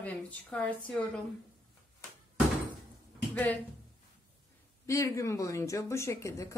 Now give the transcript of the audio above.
Larvemi çıkartıyorum ve bir gün boyunca bu şekilde.